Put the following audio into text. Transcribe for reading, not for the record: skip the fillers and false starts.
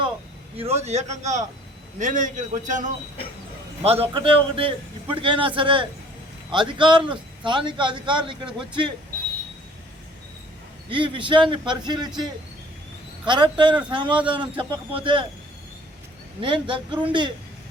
ఈరోజు ఏకంగా నేనే ఇక్కడికి వచ్చాను. మాది ఒక్కటే ఒకటి, ఇప్పటికైనా సరే అధికారులు, స్థానిక అధికారులు ఇక్కడికి వచ్చి ఈ విషయాన్ని పరిశీలించి కరెక్ట్ అయిన సమాధానం చెప్పకపోతే నేను దగ్గరుండి.